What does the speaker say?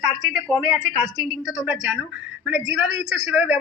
তার চাইতে কমে আছে। কাস্টিং রিং তো তোমরা জানো, মানে যেভাবে ইচ্ছা সেভাবে।